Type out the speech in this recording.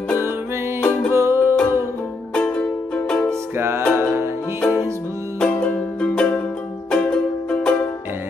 The rainbow, sky is blue.